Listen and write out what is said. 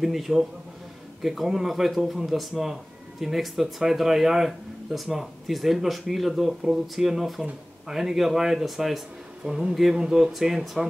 Bin ich auch gekommen nach Waidhofen, dass wir die nächsten 2, 3 Jahre, dass wir die selber Spieler dort produzieren, noch von einiger Reihe, das heißt von Umgebung dort 10, 20.